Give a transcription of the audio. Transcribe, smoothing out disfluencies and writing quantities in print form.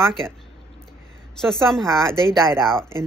Market. So somehow they died out and